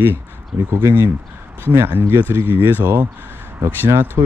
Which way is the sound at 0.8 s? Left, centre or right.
Right.